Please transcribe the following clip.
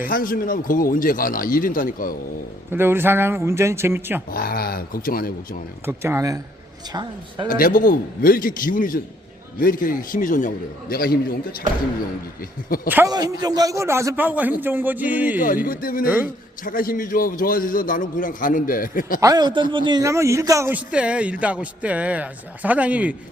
한숨이 나면 거기 언제 가나 이런다니까요. 근데 우리 사장님 운전이 재밌죠? 와, 걱정 안 해요, 걱정 안 해요. 걱정 안 해. 참, 아, 내보고 왜 이렇게 기분이 왜 이렇게 힘이 좋냐고 그래요. 내가 힘이 좋은 게 차가 힘이 좋은 게지. 차가 힘이 좋은 거 아니고 라스파워가 힘이 좋은 거지. 그러니까 이것 때문에 차가 힘이 좋아져서 나는 그냥 가는데. 아니 어떤 분이 있냐면 일도 하고 싶대. 일도 하고 싶대. 사장님이.